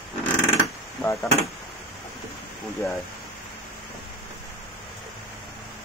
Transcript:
Ba cánh cua dài.